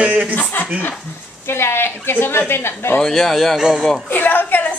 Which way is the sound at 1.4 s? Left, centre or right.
Left.